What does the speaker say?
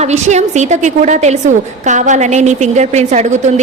ఆ విషయం సీతకి కూడా తెలుసు. కావాలనే నీ ఫింగర్ ప్రింట్స్ అడుగుతుంది.